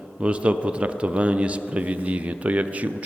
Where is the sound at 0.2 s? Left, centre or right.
Right.